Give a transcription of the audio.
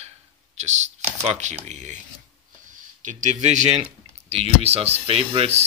Just fuck you, EA. The Division, the Ubisoft's favorites.